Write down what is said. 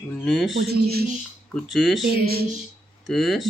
19, 25, 25, 23, 23।